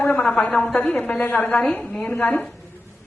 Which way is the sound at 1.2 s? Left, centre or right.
Left.